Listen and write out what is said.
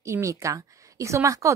y Mika, y su mascota.